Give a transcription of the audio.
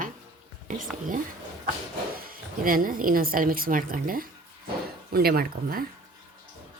ಈಗ ಇದನ್ನು ಇನ್ನೊಂದು ಸಲ ಮಿಕ್ಸ್ ಮಾಡ್ಕೊಂಡು ಉಂಡೆ ಮಾಡ್ಕೊಂಬ.